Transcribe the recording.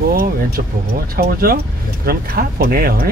왼쪽 보고 차 오죠? 그럼 다 보내요.